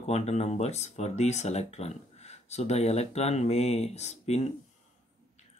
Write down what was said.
Quantum numbers for this electron. So the electron may spin.